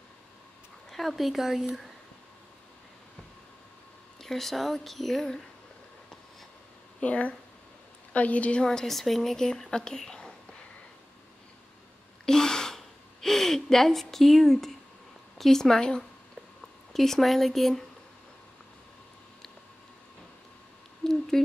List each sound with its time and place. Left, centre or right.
0.8 s speech: centre
4.2 s speech: centre
7.0 s a woman's voice: left
8.6 s speech: centre
12.3 s gasp: centre
15.3 s speech: centre
21.0 s a sound: centre